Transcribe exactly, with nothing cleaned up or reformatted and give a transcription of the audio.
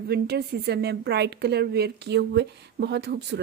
Winter season में bright colour where किए हुए बहुत खूबसूरत।